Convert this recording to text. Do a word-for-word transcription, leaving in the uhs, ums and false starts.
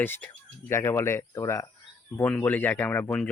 যাকে বলে তোমরা বন বলি, যাকে আমরা বন।